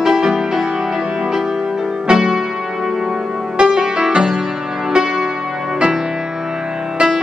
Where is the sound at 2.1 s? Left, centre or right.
Centre.